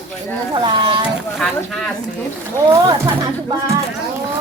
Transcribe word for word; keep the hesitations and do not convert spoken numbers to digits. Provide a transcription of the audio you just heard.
เป็นเงินเท่าไหร่ พันห้าสิบ โอ้พันห้าสิบบาทโอ้